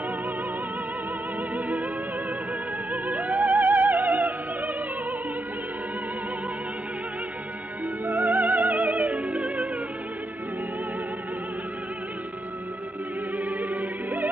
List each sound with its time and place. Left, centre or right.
1.5 s music: right
2.9 s music: right
8.0 s music: right
13.4 s music: right